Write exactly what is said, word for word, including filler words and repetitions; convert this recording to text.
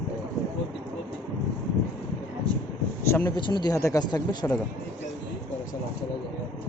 সামনে পেছনে দুই হাতে কাজ থাকবে, সরে দাও।